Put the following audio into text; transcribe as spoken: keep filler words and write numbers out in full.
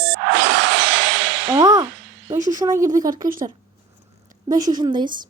Aa, beş yaşına girdik arkadaşlar. beş yaşındayız.